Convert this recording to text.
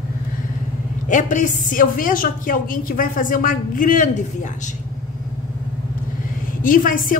Eu vejo aqui alguém que vai fazer uma grande viagem. E vai ser